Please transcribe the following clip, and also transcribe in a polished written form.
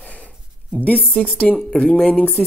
These 16 remaining